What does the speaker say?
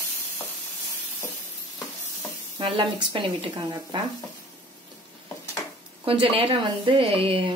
நல்லா மிக்ஸ் பண்ணி விட்டுக்கோங்க. இப்போ கொஞ்ச நேரம் வந்து